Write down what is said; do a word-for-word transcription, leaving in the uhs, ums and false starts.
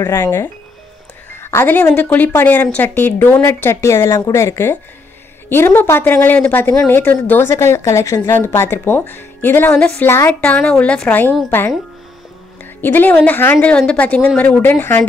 சொல்கிறாங்க. அதுலேயே வந்து குழிப்பணியாரம் சட்டி, டோனட் சட்டி அதெல்லாம் கூட இருக்குது. இரும்பு பாத்திரங்களே வந்து பார்த்திங்கன்னா நேற்று வந்து தோசைக்கல் கலெக்ஷன்ஸ்லாம் வந்து பார்த்துருப்போம். இதெல்லாம் வந்து ஃப்ளாட்டான உள்ள ஃப்ரையிங் பேன். இதுலேயே வந்து ஹேண்டில் வந்து பார்த்திங்கன்னா இந்த மாதிரி உடன் ஹேண்டில்.